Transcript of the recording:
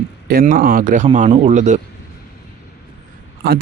എന്ന ആഗ്രഹമാണ് ഉള്ളത്.